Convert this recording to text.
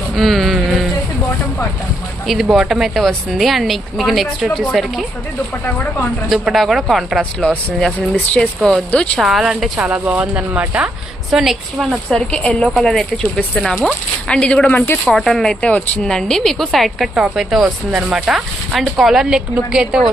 ఇది వచ్చేసి bottom part అన్నమాట. ఇది బాటమ్ అయితే వస్తుంది. అండ్ మీకు నెక్స్ట్ వచ్చేసరికి వస్తుంది. దుపట్టా కూడా కాంట్రాస్ట్. దుప్పటా కూడా కాంట్రాస్ట్ లో వస్తుంది. అసలు మిస్ చేసుకోవద్దు, చాలా అంటే చాలా బాగుందన్నమాట. So next one వచ్చేసరికి ఎల్లో కలర్ అయితే చూపిస్తున్నాము. అండ్ ఇది కూడా మనకి కాటన్ లో అయితే వచ్చిందండి. మీకు side cut top అయితే వస్తుంది అనమాట. And caller neck look అయితే.